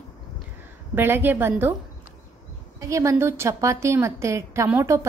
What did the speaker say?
ಬೆಳಗ್ಗೆ ಬಂದು ಚಪಾತಿ ಮತ್ತು ಟೊಮೊಟೊ.